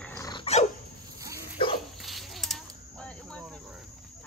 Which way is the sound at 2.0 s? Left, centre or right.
Centre.